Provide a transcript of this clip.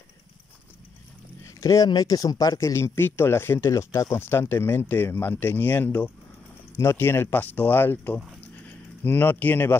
Créanme que es un parque limpito, la gente lo está constantemente manteniendo, no tiene el pasto alto, no tiene basura.